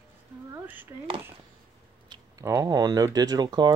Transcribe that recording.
Well, that was strange. Oh, no digital card.